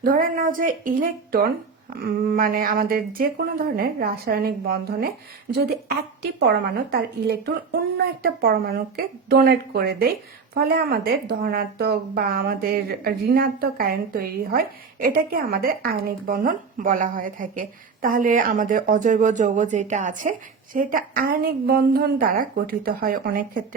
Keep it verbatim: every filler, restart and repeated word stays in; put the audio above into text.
ধরে নাও যে ইলেকট্রন, মানে আমাদের যে কোনো ধরনের রাসায়নিক বন্ধনে যদি একটি পরমাণু তার ইলেকট্রন অন্য একটা পরমাণুকে ডোনেট করে দেয়, ফলে আমাদের ধনাত্মক বা আমাদের ঋণাত্মক আয়ন তৈরি হয়। এটাকে আমাদের আয়নিক বন্ধন বলা হয়ে থাকে। তাহলে আমাদের অজৈব যৌগ যেটা আছে, সেটা আয়নিক বন্ধন দ্বারা গঠিত হয় অনেক ক্ষেত্রে।